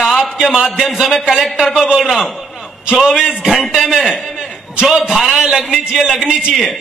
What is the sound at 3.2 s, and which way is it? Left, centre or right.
A man's voice, centre.